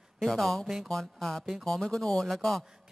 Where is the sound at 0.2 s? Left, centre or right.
Centre.